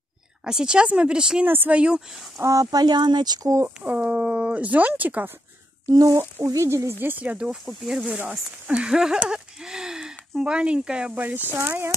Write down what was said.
А сейчас мы пришли на свою поляночку зонтиков, но увидели здесь рядовку первый раз. Маленькая, большая.